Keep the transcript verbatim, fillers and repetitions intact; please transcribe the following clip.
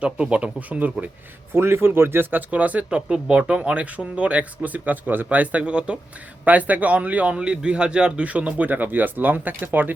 Top to bottom খুব সুন্দর করে fully full gorgeous কাজ করা আছে। Top to bottom অনেক সুন্দর এক্সক্লুসিভ কাজ করা আছে। প্রাইস থাকবে কত? প্রাইস থাকবে অনলি অনলি দুই হাজার দুইশো নব্বই টাকা ভিউয়ার্স। লং থাকছে ফর্টি।